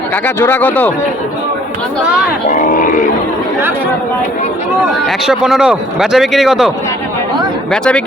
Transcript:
কাকা জোড়া কত? 115। বেচা বিক্রি কত? বেচা বিক্রি।